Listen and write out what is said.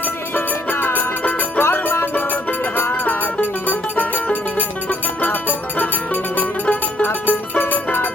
সিনা, ফরমান নবীর হাদিসেতে আপন আপনি সিনা।